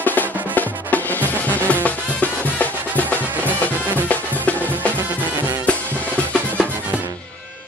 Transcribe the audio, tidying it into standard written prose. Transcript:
(no speech)